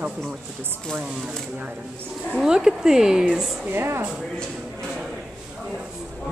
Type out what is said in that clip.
Helping with the displaying of the items. Look at these. Yeah.